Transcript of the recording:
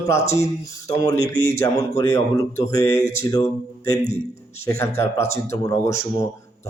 প্রাচীনতম লিপি যেমন করে অবলুপ্ত হয়েছিল, তেমনি সেখানকার প্রাচীনতম নগরসমূহ।